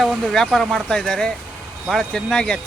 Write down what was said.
ಒಂದು ವ್ಯಾಪಾರ ಮಾಡ್ತಾ ಇದ್ದಾರೆ. ಭಾಳ ಚೆನ್ನಾಗಿ.